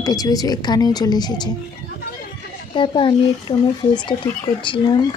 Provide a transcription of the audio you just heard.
পেছু পেছু এখানেও চলে এসেছে। তারপর আমি একটু আমার ফেসটা ঠিক করছিলাম।